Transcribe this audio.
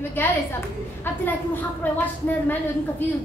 Ma gaaraysa, abti? Laakiin waxaan ku dhahay waa shidneed maalin ninka video.